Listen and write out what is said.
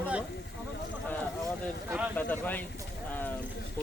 আমাদের দাদার ভাই।